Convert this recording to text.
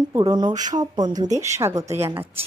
পুরনো সব বন্ধুদের স্বাগত জানাচ্ছি।